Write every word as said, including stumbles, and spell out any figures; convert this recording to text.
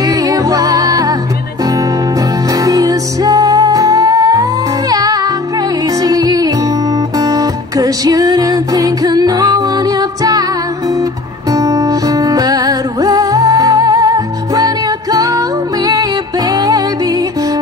You say I'm crazy, 'cause you don't think I know what you've done. But when, when you call me baby.